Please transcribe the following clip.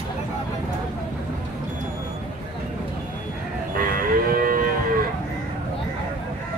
(no speech)